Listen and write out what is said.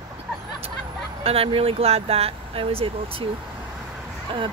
And I'm really glad that I was able to